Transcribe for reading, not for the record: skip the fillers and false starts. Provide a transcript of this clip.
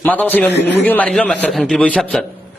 মাথা বসে মুই কিন্তু মারি দিলাম একটা খানকির বই সাপ।